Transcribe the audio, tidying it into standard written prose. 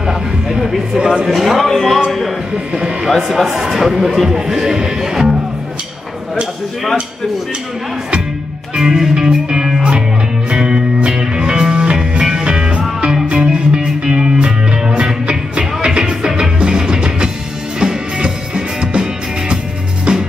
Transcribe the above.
Ein bisschen Mandarin. Weißt du, was ist da immer die? Das ist fast gut.